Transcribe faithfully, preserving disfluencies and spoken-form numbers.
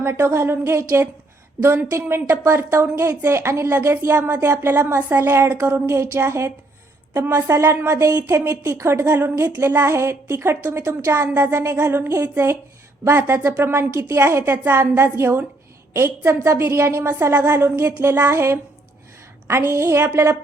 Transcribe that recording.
Tomato घालून घ्यायचे, दोन तीन मिनटं परतवून घ्यायचे आणि लगेच यामध्ये आपल्याला मसाले ॲड करून घ्यायचे आहेत. तर मसाल्यांमध्ये इथे मी तिखट घालून घेतलेलं आहे. तिखट तुम्ही तुमच्या अंदाजाने घालून घ्यायचं आहे. भाताचं प्रमाण किती आहे त्याचा अंदाज घेऊन. एक चमचा बिर्याणी मसाला घालून घेतलेला आहे आणि हे आपल्याला.